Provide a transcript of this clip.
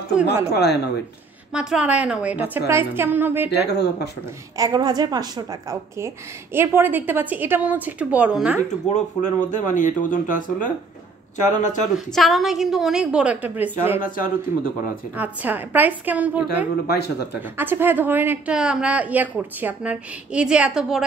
খুবই ভালো। মাত্র 2.5 আনা ওয়েট। মাত্র 2.5 আনা ওয়েট। আচ্ছা, প্রাইস কেমন হবে এটা? 11,500 টাকা। 11,500 টাকা। ওকে, এরপরে দেখতে পাচ্ছি এটা মনে হচ্ছে একটু বড় না? একটু বড় ফুলের মধ্যে, মানে এটা ওজনটা আসলে 4 আনা 4 রতি। 4 আনা কিন্তু অনেক বড় একটা ব্রেসলেট। 4 আনা 4 রতির মধ্যে করা আছে এটা। আচ্ছা, প্রাইস কেমন পড়বে? এটা হলো 22,000 টাকা। আচ্ছা ভাই, ধরেন একটা আমরা ইয়া করছি, আপনার এই যে এত বড়।